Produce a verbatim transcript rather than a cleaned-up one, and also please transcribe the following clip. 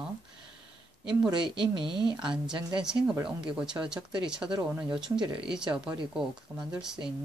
인물의 이미 안정된 생업을 옮기고 저 적들이 쳐들어오는 요충지를 잊어버리고 그만둘 수 있는.